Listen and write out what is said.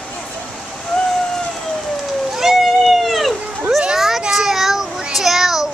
Chill, chill.